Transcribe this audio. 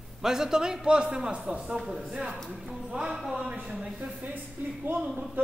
Mas eu também posso ter uma situação, por exemplo, em que o usuário está lá mexendo na interface, clicou no botão.